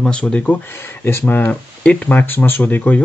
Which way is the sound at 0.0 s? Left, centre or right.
Centre.